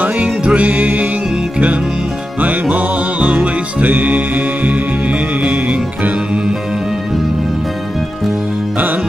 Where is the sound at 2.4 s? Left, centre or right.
Right.